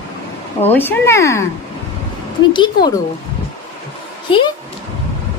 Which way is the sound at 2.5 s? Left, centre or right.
Centre.